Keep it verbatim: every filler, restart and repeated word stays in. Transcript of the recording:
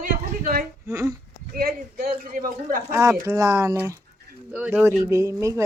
હમ. આ ભલાને દોરી બે મેં.